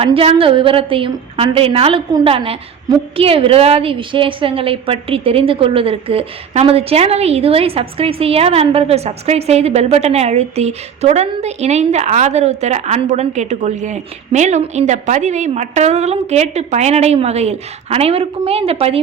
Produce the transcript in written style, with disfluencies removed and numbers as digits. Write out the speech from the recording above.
பஞ்சாங்க விவரத்தையும் அன்றைய நாளுக்கு உண்டான முக்கிய விரதாதி விசேஷங்களை பற்றி தெரிந்து கொள்வதற்கு நமது சேனலை இதுவரை சப்ஸ்கிரைப் செய்யாத அன்பர்கள் சப்ஸ்கிரைப் செய்து பெல் பட்டனை அழுத்தி தொடர்ந்து இணைந்து ஆதரவு தர அன்புடன் கேட்டுக்கொள்கிறேன். மேலும் இந்த பதிவை மற்றவர்களும் கேட்டு பயனடையும் வகையில் அனைவருக்குமே இந்த பதிவு.